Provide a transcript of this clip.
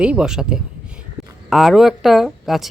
বসাতে হয়। আরও একটা গাছে।